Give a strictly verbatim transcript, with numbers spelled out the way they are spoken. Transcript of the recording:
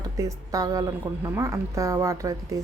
తీసి తాగాలనుకుంటున్నామో అంత వాటర్ అయితే.